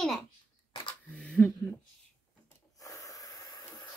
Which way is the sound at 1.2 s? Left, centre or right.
Centre.